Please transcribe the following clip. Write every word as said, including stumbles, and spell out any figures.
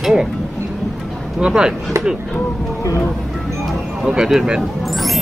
Oh, tuna fry. Thank you. Look at this, man.